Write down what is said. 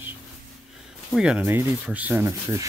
We got an 80% efficient.